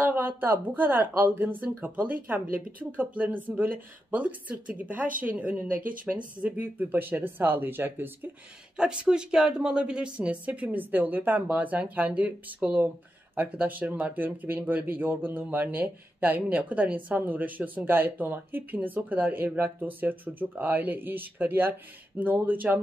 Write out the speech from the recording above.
Ve hatta bu kadar algınızın kapalıyken bile bütün kapılarınızın böyle balık sırtı gibi her şeyin önüne geçmeniz size büyük bir başarı sağlayacak gözüküyor. Ya psikolojik yardım alabilirsiniz. Hepimizde oluyor. Ben bazen kendi psikoloğum arkadaşlarım var. Diyorum ki benim böyle bir yorgunluğum var. Ne? Ya Emine o kadar insanla uğraşıyorsun, gayet normal. Hepiniz o kadar evrak, dosya, çocuk, aile, iş, kariyer, ne olacağım,